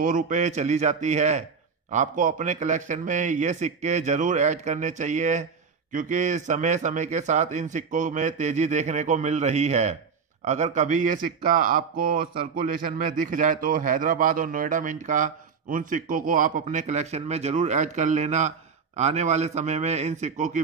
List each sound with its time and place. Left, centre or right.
0.0 s a man's voice: right